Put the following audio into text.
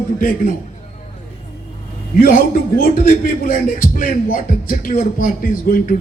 To take now. You have to go to the people and explain what exactly your party is going to.